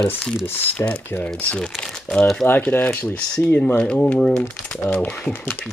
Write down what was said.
To see the stat card. So if I could actually see in my own room, we would be